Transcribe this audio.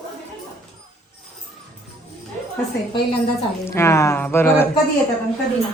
कसं आहे, पहिल्यांदाच आले. हा, बरोबर. परत कधी येतात आणि कधी नाही.